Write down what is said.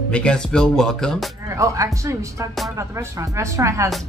Make us feel welcome. Oh, actually, we should talk more about the restaurant. The restaurant has